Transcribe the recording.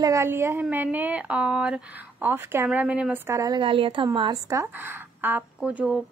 लगा लिया है मैंने और ऑफ कैमरा मैंने मस्कारा लगा लिया था मार्स का। आपको जो